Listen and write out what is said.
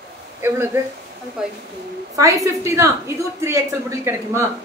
எவ்வளவு? 550 தான். இதுவும் 3XL முடியல் கிடைக்குமா?